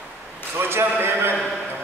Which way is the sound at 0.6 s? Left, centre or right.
Right.